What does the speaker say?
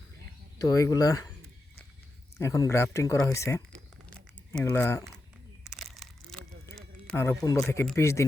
তো এগুলা এখন গ্রাফটিং করা হয়েছে, এগুলা আরও 15 থেকে 20 দিন।